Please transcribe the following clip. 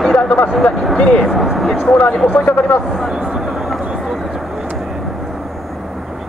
2台のマシンが一気に1コーナーに襲いかかります。